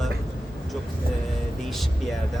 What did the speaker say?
Çok değişik bir yerden.